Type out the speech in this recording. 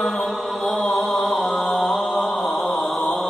الله.